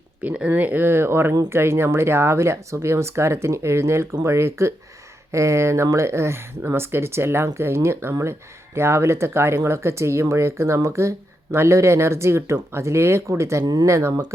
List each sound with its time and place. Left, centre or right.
0.5 s speech: right